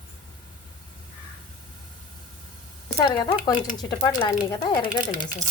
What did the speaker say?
చూసారు కదా, కొంచెం చిటపటలాడినాయి కదా, ఎర్రగడ్డలు వేసేస్తాను.